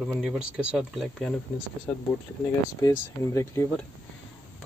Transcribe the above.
Carbon levers के साथ, black piano finish के साथ, बोट लिखने का space, hand brake lever.